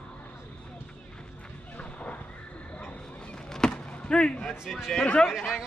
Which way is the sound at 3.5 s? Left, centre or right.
Centre.